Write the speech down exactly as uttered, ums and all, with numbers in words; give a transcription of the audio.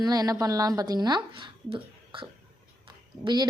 என்ன பண்ணலான்னு பார்த்தீங்கன்னா, வெளியெடு.